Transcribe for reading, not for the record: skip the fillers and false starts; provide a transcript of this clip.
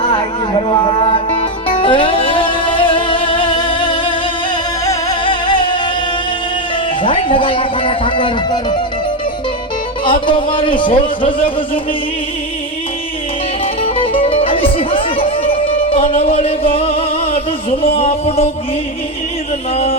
ભરવાડ. જય નગા લાખાના ઠાકર. આ તો મારી સોળખ જગ જૂની આવી સિંહ. અનવળી ગાઢ જૂનો આપણો ગીરના.